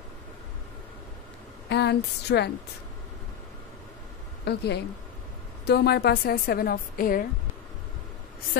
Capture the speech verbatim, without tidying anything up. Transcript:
And strength. Okay, तो हमारे पास है seven of air.